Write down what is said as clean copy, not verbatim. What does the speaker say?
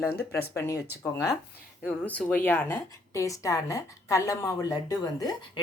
வந்து ப்ரெஸ் பண்ணி வச்சுக்கோங்க. இது ஒரு சுவையான டேஸ்டான கடல மாவு லட்டு வந்து.